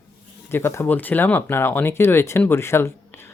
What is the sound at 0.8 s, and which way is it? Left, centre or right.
Speech, left.